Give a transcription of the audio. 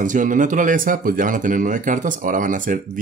Expansión de naturaleza, pues ya van a tener 9 cartas, ahora van a ser